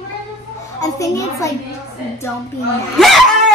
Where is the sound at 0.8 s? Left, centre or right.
Centre.